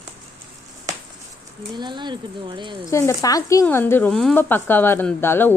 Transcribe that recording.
இதெல்லாம் இருக்கிறது உடையாது. ஸோ இந்த பேக்கிங் வந்து ரொம்ப பக்காவாக இருந்ததால்.